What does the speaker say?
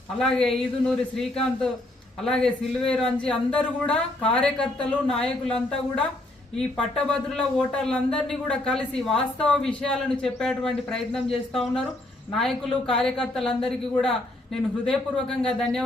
అలాగే ఈదునూరి శ్రీకాంత్, అలాగే సిల్వేరు అంజి అందరూ కూడా కార్యకర్తలు, నాయకులంతా కూడా ఈ పట్టభద్రుల ఓటర్లందరినీ కూడా కలిసి వాస్తవ విషయాలను చెప్పేటువంటి ప్రయత్నం చేస్తూ ఉన్నారు. నాయకులు, కార్యకర్తలందరికీ కూడా నేను హృదయపూర్వకంగా ధన్యవాదాలు.